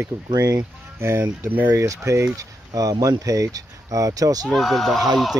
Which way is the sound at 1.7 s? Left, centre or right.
Right.